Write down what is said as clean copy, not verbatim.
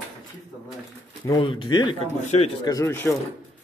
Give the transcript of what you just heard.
Чисто, знаешь. Ну, дверь, как бы все, я тебе скажу еще.